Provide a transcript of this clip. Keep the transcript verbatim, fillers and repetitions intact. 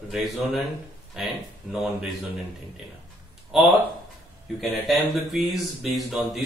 Resonant and non-resonant antenna. Or you can attempt the quiz based on this.